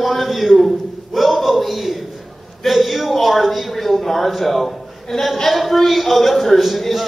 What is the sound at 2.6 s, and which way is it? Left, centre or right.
A man's voice, centre.